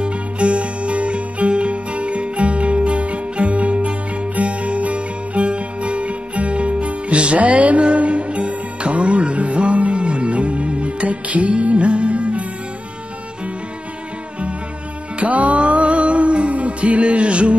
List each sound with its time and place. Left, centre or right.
0.0 s music: right
15.1 s music: right